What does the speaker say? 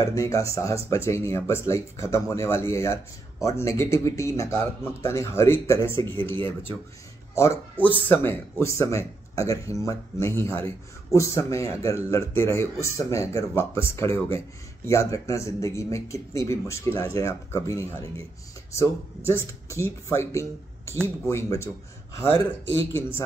करने का साहस बचा ही नहीं है, बस लाइफ खत्म होने वाली है यार। और नेगेटिविटी, नकारात्मकता ने हर एक तरह से घेर लिया है बच्चों। और उस समय अगर हिम्मत नहीं हारे, उस समय अगर लड़ते रहे, उस समय अगर वापस खड़े हो गए, याद रखना जिंदगी में कितनी भी मुश्किल आ जाए आप कभी नहीं हारेंगे। So just keep fighting, keep going बच्चों। हर एक इंसान।